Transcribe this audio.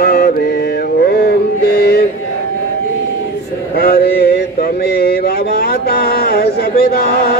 ओम देव हरे त्वमेव माता च पिता।